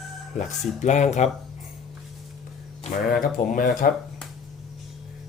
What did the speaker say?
หลักสิบล่างครับ มาครับผมมาครับ